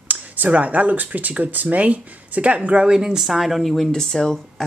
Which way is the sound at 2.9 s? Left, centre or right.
Centre.